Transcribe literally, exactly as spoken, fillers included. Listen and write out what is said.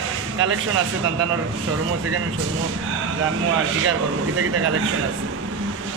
Collection আছে তান্তানোর শোরুমও, second hand শোরুমও জানমু আর জিগার করবো কিতা কিতা কালেকশন আছে।